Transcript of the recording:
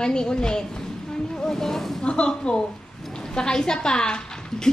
Money ulit. Ano ulit? Opo. Saka isa pa.